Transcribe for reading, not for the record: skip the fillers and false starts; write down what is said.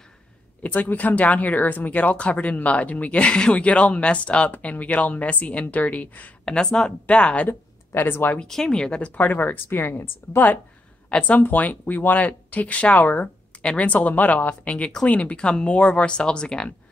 It's like we come down here to earth and we get all covered in mud and we get all messed up and we get all messy and dirty. And that's not bad. That is why we came here. That is part of our experience. But at some point, we want to take a shower and rinse all the mud off and get clean and become more of ourselves again.